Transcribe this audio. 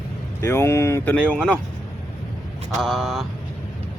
Ito na yung ano.